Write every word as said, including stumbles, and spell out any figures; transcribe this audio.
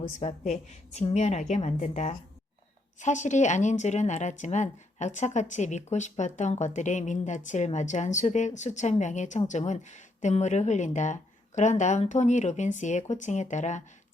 모습 앞에 직면하게 만든다. 사실이 아닌 줄은 알았지만 악착같이 믿고 싶었던 것들의 민낯을 마주한 수백 수천 명의 청중은 눈물을 흘린다. 그런 다음 토니 로빈스의 코칭에 따라.